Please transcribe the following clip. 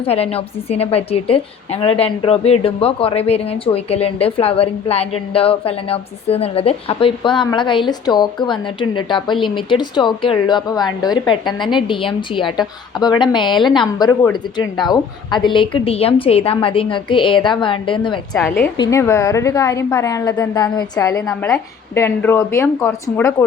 ഫെലനോപ്സിസിനെ പറ്റിയിട്ട് ഞങ്ങൾ ഡെൻഡ്രോബിയം ഇടുമ്പോൾ കുറേ പേരിങ്ങനെ ചോദിക്കലുണ്ട്, ഫ്ലവറിങ് പ്ലാന്റ് ഉണ്ടോ ഫെലനോപ്സിസ് എന്നുള്ളത്. അപ്പോൾ ഇപ്പോൾ നമ്മളെ കയ്യിൽ സ്റ്റോക്ക് വന്നിട്ടുണ്ട് കേട്ടോ. അപ്പോൾ ലിമിറ്റഡ് സ്റ്റോക്കേ ഉള്ളൂ. അപ്പോൾ വേണ്ടവർ പെട്ടെന്ന് തന്നെ DM ചെയ്യാം കേട്ടോ. അപ്പോൾ ഇവിടെ മേലെ നമ്പർ കൊടുത്തിട്ടുണ്ടാവും, അതിലേക്ക് DM ചെയ്താൽ മതി നിങ്ങൾക്ക് ഏതാ വേണ്ടതെന്ന് വെച്ചാൽ. പിന്നെ വേറൊരു കാര്യം പറയാനുള്ളത് എന്താണെന്ന് വെച്ചാൽ, നമ്മളെ ഡെൻഡ്രോബിയം കുറച്ചും കൂടെ.